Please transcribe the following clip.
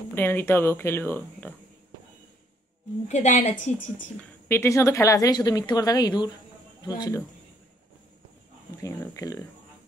এনে দিতে হবে, ও খেলবে ওটা। মুখে দেয় না, ছি ছি ছি। পেটের সঙ্গে তো খেলা আছে, শুধু মিথ্যে করে থাকে, ইঁদুর ঝুলছিল, খেলবে।